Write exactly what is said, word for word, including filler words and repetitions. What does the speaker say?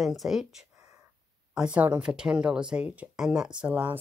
Cents each. I sold them for ten dollars each, and that's the last.